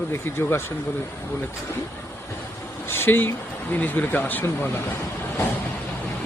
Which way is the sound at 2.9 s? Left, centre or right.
Left.